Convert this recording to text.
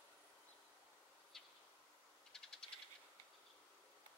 (no speech)